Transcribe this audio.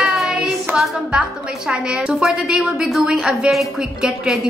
Guys! Welcome back to my channel. So for today, we'll be doing a very quick get ready